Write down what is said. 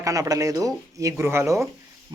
కనపడలేదు ఈ గృహలో.